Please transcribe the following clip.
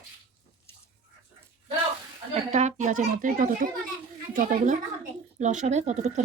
একটা পেঁয়াজের মধ্যে যতটুকু যতগুলো লস হবে ততটুকু।